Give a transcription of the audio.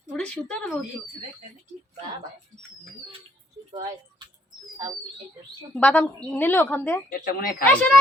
ওটা সুতার মতো। বাদাম নিল ওখান দিয়ে। এটা মনে হয় খাই।